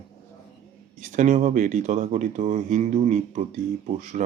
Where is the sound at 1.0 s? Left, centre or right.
Right.